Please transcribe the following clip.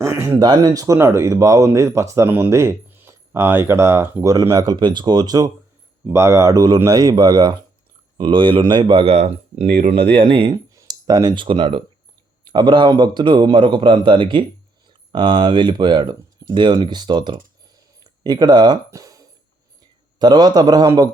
దాన్ని ఎంచుకున్నాడు. ఇది బాగుంది, ఇది పచ్చదనం ఉంది, ఇక్కడ గొర్రెల మేకలు పెంచుకోవచ్చు, బాగా అడవులు ఉన్నాయి, బాగా లోయలు ఉన్నాయి, బాగా నీరున్నది అని దాన్ని ఎంచుకున్నాడు. అబ్రహాం భక్తుడు మరొక ప్రాంతానికి వెళ్ళిపోయాడు. దేవునికి స్తోత్రం. ఇక్కడ తర్వాత అబ్రహాం భక్తుడు.